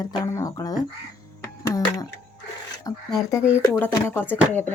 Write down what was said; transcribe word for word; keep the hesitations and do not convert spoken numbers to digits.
നേരത്താണ് നോക്കണത്. നേരത്തെയൊക്കെ ഈ കൂടെ തന്നെ കുറച്ച് കറിവേപ്പില.